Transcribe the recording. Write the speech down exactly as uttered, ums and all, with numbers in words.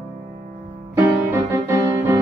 (no speech)